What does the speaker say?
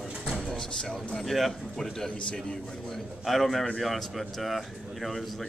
Salad time. Yeah. What did he say to you right away? I don't remember, to be honest, but it was like.